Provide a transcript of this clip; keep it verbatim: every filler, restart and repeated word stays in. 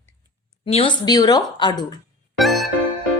News bureau, Adoor.